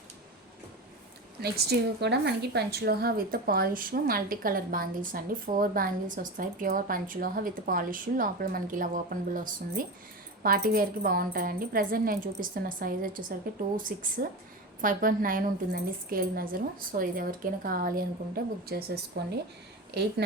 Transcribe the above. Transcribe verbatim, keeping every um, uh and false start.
Next ఇవి కూడా మనకి పంచలోహ with polish multi colour bangles అండి. ఫోర్ బ్యాంగిల్స్ వస్తాయి, ప్యూర్ పంచలోహ విత్ పాలిష్. లోపల మనకి ఇలా ఓపెనబుల్ వస్తుంది. పార్టీ వేర్కి బాగుంటాయండి. ప్రజెంట్ నేను చూపిస్తున్న సైజ్ వచ్చేసరికి two six five point nine ఉంటుందండి స్కేల్ మెజరు. సో ఇది ఎవరికైనా కావాలి అనుకుంటే బుక్ చేసేసుకోండి. ఎయిట్.